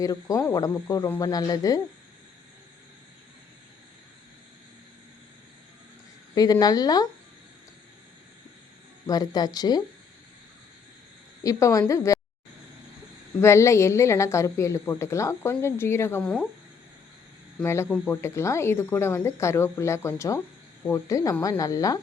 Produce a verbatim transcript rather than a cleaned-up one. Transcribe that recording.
இருக்கும், உடம்புக்கும் ரொம்ப நல்லது. இப்போ இது நல்லா வறுத்தாச்சு. இப்போ வந்து வெள்ளை எள்ளு இல்லைன்னா கருப்பு எள்ளு போட்டுக்கலாம். கொஞ்சம் ஜீரகமும் மிளகும் போட்டுக்கலாம். இது கூட வந்து கருவேப்பிலை கொஞ்சம் போட்டு நம்ம நல்லா.